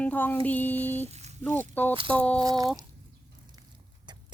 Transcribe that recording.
ทองดี ลูกโตโต